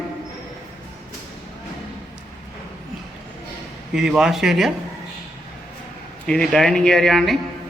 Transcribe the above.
ఇది wash area, ఇది dining area అండి.